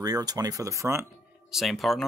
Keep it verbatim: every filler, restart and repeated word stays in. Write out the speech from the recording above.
Rear, twenty for the front. Same part number.